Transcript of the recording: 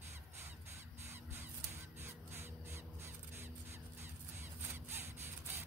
(no speech)